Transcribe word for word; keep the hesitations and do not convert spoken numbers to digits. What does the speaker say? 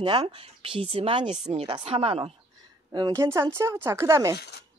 그냥 비즈만 있습니다. 사만 원. 음, 괜찮죠? 자, 그 다음에.